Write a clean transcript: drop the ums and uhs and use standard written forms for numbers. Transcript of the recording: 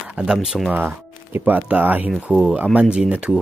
adam sunga kipah tah a hinkho aman jina thu.